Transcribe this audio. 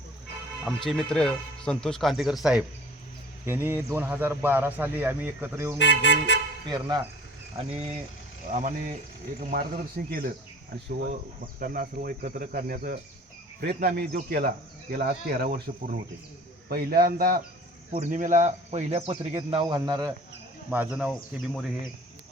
आमचे मित्र संतोष कांदेकर साहेब यांनी 2012 साली आम्ही एकत्र येऊन जी प्रेरणा आणि आम्हाला एक मार्गदर्शन केलं आणि शिवभक्तांना सर्व एकत्र करण्याचा प्रयत्न आम्ही जो केला त्याला आज 13 वर्ष पूर्ण होते. पहिल्यांदा पौर्णिमेला पहिल्या पत्रिकेत नाव घालणारं माझं नाव के बी मोरे हे.